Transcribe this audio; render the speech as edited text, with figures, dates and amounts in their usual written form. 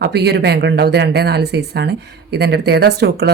അപ്പോൾ ഈ ഒരു ബാങ്കിൾ ഉണ്ടാവും. ഇത് 2-4 സൈസാണ്. ഇതെന്റെ അടുത്ത് ഏതാ സ്റ്റോക്കുള്ളത്.